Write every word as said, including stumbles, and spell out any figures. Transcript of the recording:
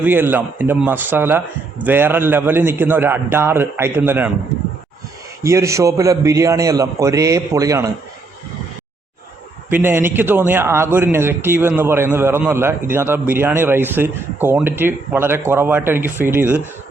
എല്ലാം ഇതിന്റെ മസാല വേറെ ലെവലിൽ നിൽക്കുന്ന ഒരു അഡാറ് ഐറ്റം തന്നെയാണ്. ഈ ഒരു ഷോപ്പിലെ ബിരിയാണിയെല്ലാം ഒരേ പൊളിയാണ്. പിന്നെ എനിക്ക് തോന്നിയ ആകെ ഒരു നെഗറ്റീവ് എന്ന് പറയുന്നത് വേറെ ഒന്നുമല്ല, ഇതിനകത്ത് ആ ബിരിയാണി റൈസ് ക്വാണ്ടിറ്റി വളരെ കുറവായിട്ട് എനിക്ക് ഫീൽ ചെയ്ത്.